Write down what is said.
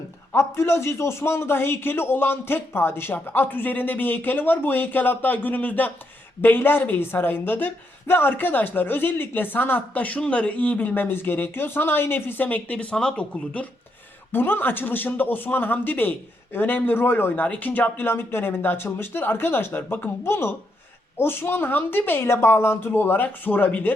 Abdülaziz Osmanlı'da heykeli olan tek padişah. At üzerinde bir heykeli var. Bu heykel hatta günümüzde Beylerbeyi Sarayı'ndadır. Ve arkadaşlar özellikle sanatta şunları iyi bilmemiz gerekiyor. Sanayi Nefise Mektebi sanat okuludur. Bunun açılışında Osman Hamdi Bey önemli rol oynar. 2. Abdülhamit döneminde açılmıştır. Arkadaşlar bakın bunu Osman Hamdi Bey ile bağlantılı olarak sorabilir.